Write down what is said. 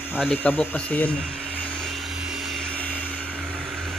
Alikabok kasi yan.